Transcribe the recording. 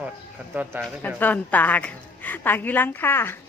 ขั้นตอนตากเด้อ ขั้นตอนตาก ตากอยู่หลังคา